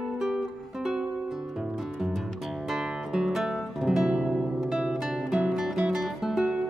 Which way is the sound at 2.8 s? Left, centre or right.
Centre.